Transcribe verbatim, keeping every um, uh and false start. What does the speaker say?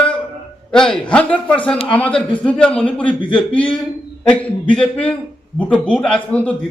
এই hundred percent আমাদের বিষ্ণুপ্রিয়া মণিপুরি বিজেপির বিজেপির ভোট আজ পর্যন্ত।